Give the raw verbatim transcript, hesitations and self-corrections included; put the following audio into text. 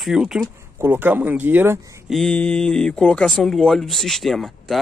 Filtro, colocar a mangueira e colocação do óleo do sistema, tá?